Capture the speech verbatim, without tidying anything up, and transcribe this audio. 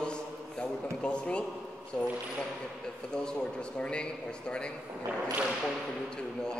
That we're going to go through. So you know, if, for those who are just learning or starting, you know, these are important for you to know.